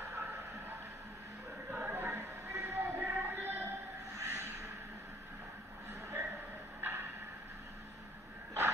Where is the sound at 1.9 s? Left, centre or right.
Right.